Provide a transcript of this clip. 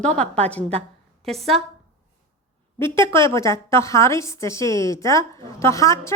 더 바빠진다. 됐어? 밑에 거 해보자. The hottest 시작. The hotter.